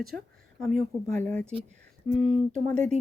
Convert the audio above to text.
আছো। আমিও খুব ভালো আছি। তোমাদের দিন।